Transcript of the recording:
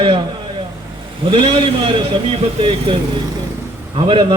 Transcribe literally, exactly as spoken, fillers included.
മുതലാളിമാരെ സമീപത്തേക്ക് അവരെ.